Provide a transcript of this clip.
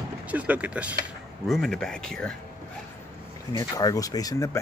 Just look at this room in the back here. Plenty of cargo space in the back.